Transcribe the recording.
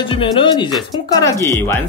해주면은 이제 손가락이